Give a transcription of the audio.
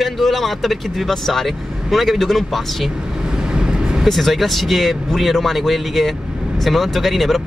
Della matta perché deve passare. Non hai capito che non passi. Queste sono le classiche burine romane, quelle lì che sembrano tanto carine, però.